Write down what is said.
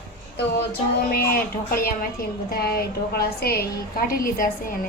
તો જો મેં ઢોકળિયામાંથી બધા ઢોકળા છે એ કાઢી લીધા છે અને.